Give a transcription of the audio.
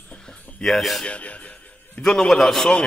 Yes. You don't know what that song